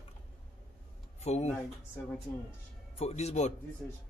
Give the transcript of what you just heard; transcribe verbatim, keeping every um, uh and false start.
For who? Nine, seventeen inch. For this board. This is.